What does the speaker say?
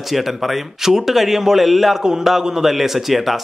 സച്ചിയേട്ടൻ പറയും. ഷൂട്ട് കഴിയുമ്പോൾ എല്ലാവർക്കും ഉണ്ടാകുന്നതല്ലേ സച്ചിയേട്ടാ.